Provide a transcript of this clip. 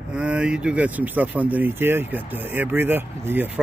You do got some stuff underneath here. You got the air breather, the